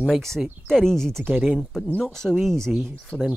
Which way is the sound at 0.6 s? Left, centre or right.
Centre.